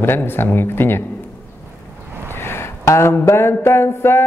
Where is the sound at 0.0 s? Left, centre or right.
Left.